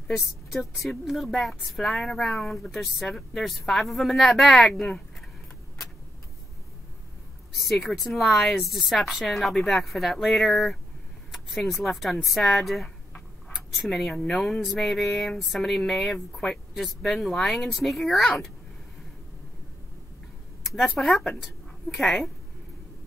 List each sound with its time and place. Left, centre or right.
0.1 s a woman's voice: centre
7.5 s a woman's voice: centre
13.5 s cutlery: centre
14.1 s speech: centre
14.4 s a woman's voice: centre
20.6 s a sound: centre
21.2 s a woman's voice: centre